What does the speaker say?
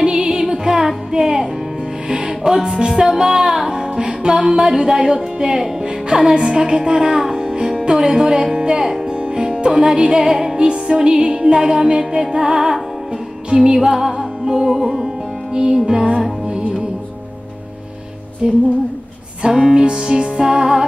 に向かってお月様まん丸だよって話しかけたら、どれどれって隣で一緒に眺めてた君はもういない。でも寂しさ。